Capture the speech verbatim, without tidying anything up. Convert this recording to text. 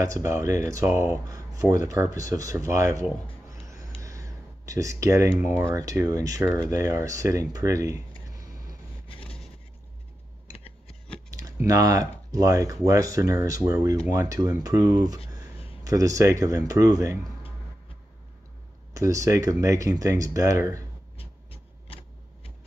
That's about it. It's all for the purpose of survival. Just getting more to ensure they are sitting pretty. Not like Westerners where we want to improve for the sake of improving, for the sake of making things better.